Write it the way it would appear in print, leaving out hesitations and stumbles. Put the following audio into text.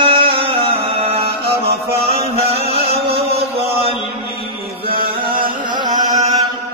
رفعها ووضع الميزان.